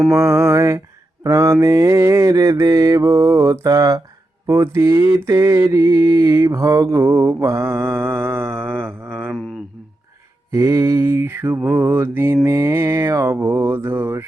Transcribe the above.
তোমায় প্রাণের দেবতা পতিতেরি ভগবান। এই শুভ দিনে অবোধ।